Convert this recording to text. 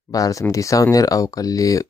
बाजार समिती सावनेर अवकाली.